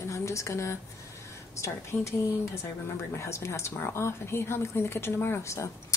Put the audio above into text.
And I'm just gonna start painting because I remembered my husband has tomorrow off and he can help me clean the kitchen tomorrow. So.